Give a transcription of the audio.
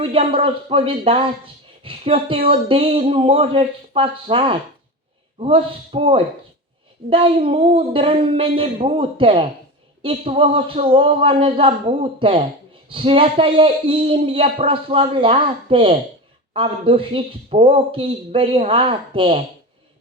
Людям розповідать, що ти один можеш спасать. Господь, дай мудрим мені бути і Твого слова не забути, святає ім'я прославляти, а в душі спокій зберігати.